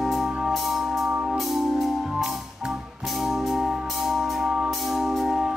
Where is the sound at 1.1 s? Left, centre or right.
Right.